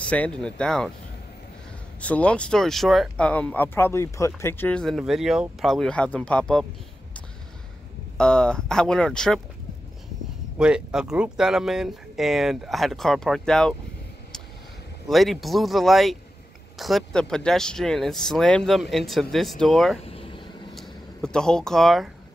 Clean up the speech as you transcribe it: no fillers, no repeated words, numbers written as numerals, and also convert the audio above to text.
Sanding it down. So long story short, I'll probably put pictures in the video. Probably will have them pop up. I went on a trip with a group that I'm in, and I had the car parked out. Lady blew the light, clipped the pedestrian, and slammed them into this door with the whole car.